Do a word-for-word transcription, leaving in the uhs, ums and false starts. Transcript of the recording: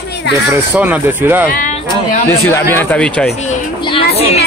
De fresonas, de ciudad. De ciudad viene esta bicha ahí. Sí.